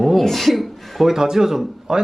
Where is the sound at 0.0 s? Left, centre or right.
Centre.